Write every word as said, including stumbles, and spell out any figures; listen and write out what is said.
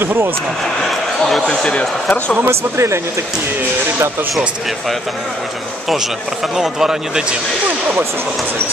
Грозно. Будет интересно. Хорошо, Ну, мы смотрели, они такие ребята жесткие, поэтому будем тоже проходного двора не дадим. Будем пробовать все, что нас зависит.